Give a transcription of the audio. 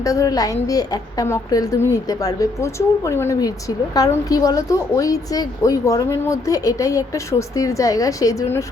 ধরে লাইন দিয়ে একটা মকটেল তুমি নিতে পারবে। প্রচুর পরিমাণে ভিড় ছিল। কারণ কি বলতো, ওই যে ওই গরমের মধ্যে এটাই একটা স্বস্তির জায়গা, সেই জন্য।